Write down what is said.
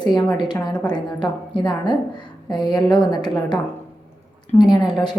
ചെയ്യാൻ വേണ്ടിയിട്ടാണ് അങ്ങനെ പറയുന്നത് കേട്ടോ. ഇതാണ് യെല്ലോ വന്നിട്ടുള്ളത് കേട്ടോ. അങ്ങനെയാണ് യെല്ലോ.